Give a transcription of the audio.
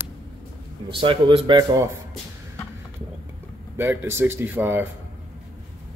I'm gonna cycle this back off, back to 65.